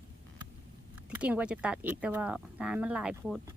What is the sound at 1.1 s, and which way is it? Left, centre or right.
Speech, centre.